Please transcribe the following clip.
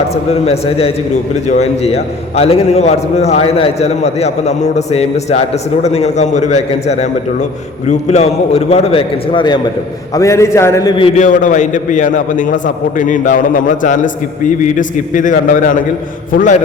വാട്സപ്പിൽ ഒരു മെസ്സേജ് അയച്ച് ഗ്രൂപ്പിൽ ജോയിൻ ചെയ്യുക. അല്ലെങ്കിൽ നിങ്ങൾ വാട്സപ്പിൽ ഒരു ഹായ് എന്ന് അയച്ചാലും മതി. അപ്പോൾ നമ്മളിവിടെ സെയിം സ്റ്റാറ്റസിലൂടെ നിങ്ങൾക്കാകുമ്പോൾ ഒരു വേക്കൻസി അറിയാൻ പറ്റുള്ളൂ. ഗ്രൂപ്പിലാകുമ്പോൾ ഒരുപാട് വേക്കൻസികൾ അറിയാൻ പറ്റും. അപ്പോൾ ഞാൻ ഈ ചാനലിൽ വീഡിയോ ഇവിടെ വൈൻഡപ്പ് ചെയ്യാണ്. അപ്പോൾ നിങ്ങളെ സപ്പോർട്ട് ഇനി ഉണ്ടാവണം. നമ്മളെ ചാനൽ ഈ വീഡിയോ സ്കിപ്പ് ചെയ്ത് കണ്ടവരാണെങ്കിൽ ഫുള്ളായിട്ട്.